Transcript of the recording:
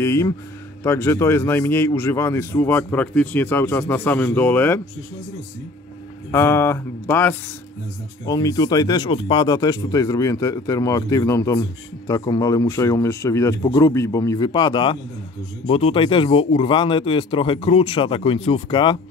Im. Także to jest najmniej używany suwak, praktycznie cały czas na samym dole. A bas, on mi tutaj też odpada, też tutaj zrobiłem termoaktywną tą taką, ale muszę ją jeszcze widać pogrubić, bo mi wypada. Bo tutaj też było urwane, to jest trochę krótsza ta końcówka.